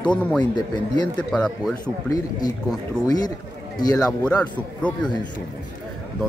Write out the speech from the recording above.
Autónomo e independiente para poder suplir y construir y elaborar sus propios insumos.